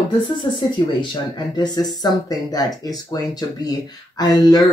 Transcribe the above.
This is a situation, and this is something that is going to be a